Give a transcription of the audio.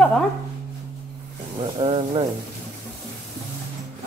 Ah. Maanay.